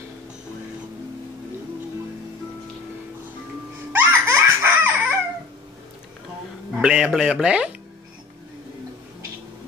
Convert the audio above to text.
Blah, blah, blah.